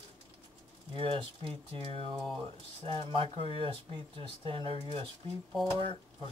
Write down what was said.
USB to micro USB to standard USB port for